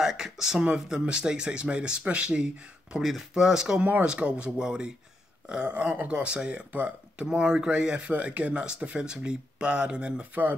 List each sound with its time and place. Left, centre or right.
0.0 s speech: centre
3.0 s speech: centre; by 7.2 s right
7.2 s speech: centre